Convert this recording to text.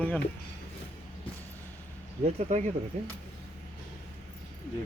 याच्यात घेत रे ते.